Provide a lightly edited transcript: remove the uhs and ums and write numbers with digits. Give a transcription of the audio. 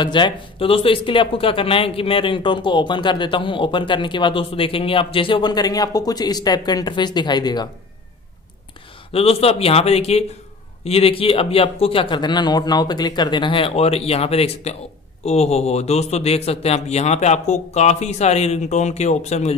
लग जाए। तो दोस्तों इसके लिए आपको क्या करना है कि मैं रिंगटोन को ओपन कर देता हूँ। ओपन करने के बाद दोस्तों देखेंगे आप, जैसे ओपन करेंगे आपको कुछ इस टाइप का इंटरफेस दिखाई देगा। तो दोस्तों आप यहाँ पे देखिए, ये देखिए अभी आपको क्या कर देना, नोट now पे क्लिक कर देना है और यहाँ पे देख सकते हैं, ओ हो दोस्तों देख सकते हैं आप यहाँ पे आपको काफ़ी सारे रिंगटोन के ऑप्शन मिल